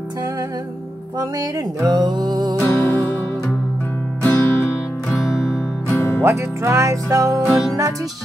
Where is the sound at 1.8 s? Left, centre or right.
Right.